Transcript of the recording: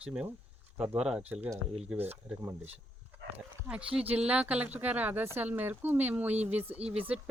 మేము తద్వారా యాక్చువల్గా will give a recommendation. Actually జిల్లా కలెక్టర్ గారి ఆదేశాల మేరకు మేము ఈ విజిట్.